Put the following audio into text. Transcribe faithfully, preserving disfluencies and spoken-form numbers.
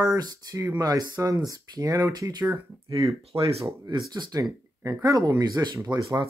To my son's piano teacher, who plays, is just an incredible musician, plays lots